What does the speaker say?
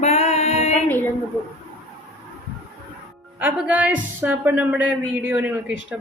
By. കണ്ണിലൊന്ന് പോകും. അപ്പോൾ guys, അപ്പോൾ നമ്മുടെ വീഡിയോ നിങ്ങൾക്ക് ഇഷ്ടപ്പെട്ടു.